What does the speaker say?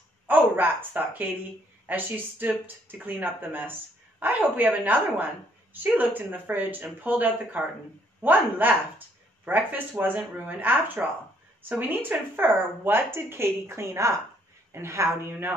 Oh, rats, thought Katie, as she stooped to clean up the mess. I hope we have another one. She looked in the fridge and pulled out the carton. One left. Breakfast wasn't ruined after all. So we need to infer, what did Katie clean up? And how do you know?